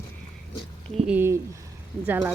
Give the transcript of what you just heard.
কি জ্বালা।